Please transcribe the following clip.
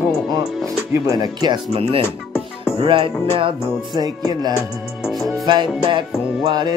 Huh? You better catch my name. Right now, don't take your life. Fight back for what.